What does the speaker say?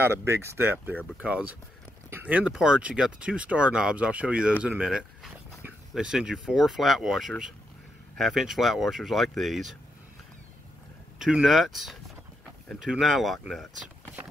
A big step there, because in the parts you got the two star knobs. I'll show you those in a minute. They send you four flat washers, half-inch flat washers like these, two nuts and two nylock nuts.